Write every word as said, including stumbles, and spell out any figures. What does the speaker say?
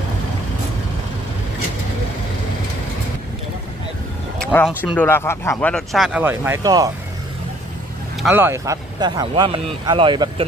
ลองชิมดูแล้วครับถามว่ารสชาติอร่อยไหมก็ อร่อยครับแต่ถามว่ามันอร่อยแบบจน